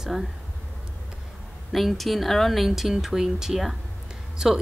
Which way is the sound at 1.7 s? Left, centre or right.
Centre.